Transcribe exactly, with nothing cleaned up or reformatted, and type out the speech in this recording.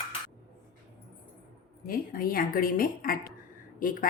ને અહીં આગળ મેં આટ એક.